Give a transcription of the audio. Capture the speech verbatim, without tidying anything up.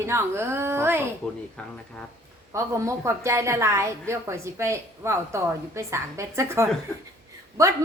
พี่น้องเอ้ ขอย ขอบคุณอีกครั้งนะครับ ขอขอบมกขอบใจหลายๆเดี๋ยวข่อยสิไปเว้าต่ออยู่ไปสากแบตซะก่อน เบิด。